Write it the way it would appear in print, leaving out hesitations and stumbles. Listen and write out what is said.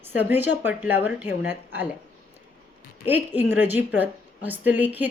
सभेच्या पटलावर ठेवण्यात आल्या. एक इंग्रजी प्रत हस्तलिखित.